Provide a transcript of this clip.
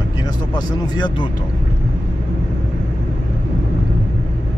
Aqui nós estamos passando um viaduto, ó.